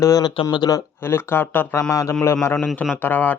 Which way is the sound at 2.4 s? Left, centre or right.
Left.